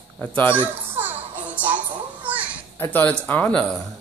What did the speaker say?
I thought it's Anna.